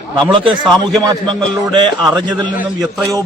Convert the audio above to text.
നമ്മളൊക്കെ സാമൂഹ്യ മാധ്യമങ്ങളിലൂടെ അറിഞ്ഞതിൽ നിന്നും എത്രയോ